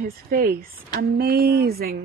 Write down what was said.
His face, amazing.